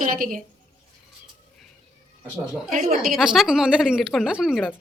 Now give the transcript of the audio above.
ಆಕೆಗೆ ಎರಡು ಒಟ್ಟಿಗೆ. ಅರ್ಶಿನ ಕುಂಕುಮ ಒಂದೇ ಸಲ ಹಿಂಗೆ ಇಟ್ಕೊಂಡು ಸುಮ್ಮನೆ ಹಿಂಗೆ ಇಡೋದು.